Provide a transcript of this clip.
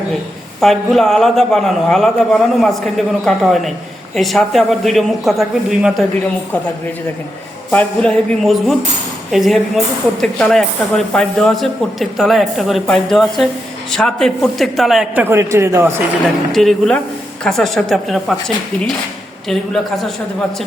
পাইপগুলো আলাদা বানানো, আলাদা বানানো, মাঝখান দিয়ে কোনো কাটা হয় নাই। এই সাথে আবার দুইটা মুখা থাকবে, দুই মাথায় দুইটা মুখা থাকবে। এই যে দেখেন পাইপগুলো হেভি মজবুত, এই যে হেভি মজবুত। প্রত্যেক তলায় একটা করে পাইপ দেওয়া আছে, প্রত্যেক তলায় একটা করে পাইপ দেওয়া আছে, সাথে প্রত্যেক তলায় একটা করে ট্রে দেওয়া আছে। এই যে দেখেন ট্রেগুলা খাঁচার সাথে আপনারা পাচ্ছেন ফ্রি, ট্রেগুলা খাঁচার সাথে পাচ্ছেন।